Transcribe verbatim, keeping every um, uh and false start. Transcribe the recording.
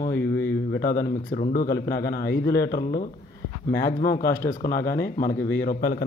ఇవి విటాదాని మిక్స్ రెండు కలిపినా కానీ ఐదు లీటర్లు మ్యాక్సిమం కాస్ట్ వేసుకున్నా కానీ మనకి వెయ్యి రూపాయల కన్నా.